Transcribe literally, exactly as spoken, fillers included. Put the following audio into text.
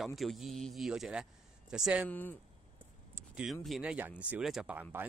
咁叫依依嗰只咧，就 send 短片咧，人少咧就扮扮。